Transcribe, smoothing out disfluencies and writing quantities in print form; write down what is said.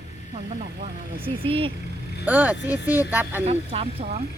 มันออกว่าหา44 เออ44กับอัน กับ32